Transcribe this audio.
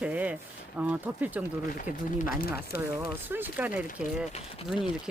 덮일 정도로 이렇게 눈이 많이 왔어요. 순식간에 이렇게 눈이 이렇게.